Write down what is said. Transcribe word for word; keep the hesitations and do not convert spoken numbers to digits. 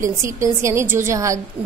सी planes यानी जो जहाज।